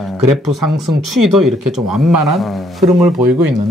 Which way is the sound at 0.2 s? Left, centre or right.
Right.